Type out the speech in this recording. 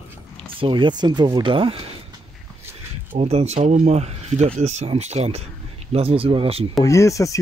So, jetzt sind wir wohl da. Und dann schauen wir mal, wie das ist am Strand. Lassen wir uns überraschen. So, hier ist jetzt die